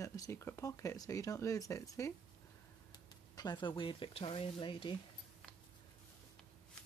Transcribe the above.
At the secret pocket so you don't lose it, see? Clever, weird Victorian lady.